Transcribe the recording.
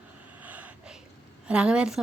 Raghavendra.